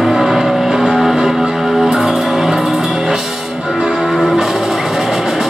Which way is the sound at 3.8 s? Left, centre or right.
Centre.